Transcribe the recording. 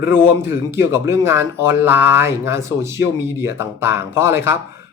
รวมถึงเกี่ยวกับเรื่องงานออนไลน์ งานโซเชียลมีเดียต่างๆ เพราะอะไรครับ